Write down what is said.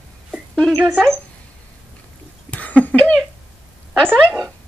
You can go outside? Come here. Outside?